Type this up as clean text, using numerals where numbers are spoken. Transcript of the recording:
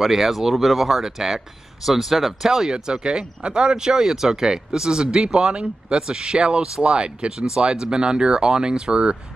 Has a little bit of a heart attack. So instead of tell you it's okay, I thought I'd show you it's okay. This is a deep awning. That's a shallow slide. Kitchen slides have been under awnings for